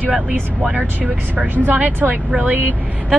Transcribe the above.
Do at least one or two excursions on it to like really, that's